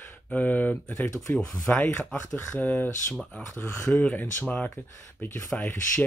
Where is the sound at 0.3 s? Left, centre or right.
Left.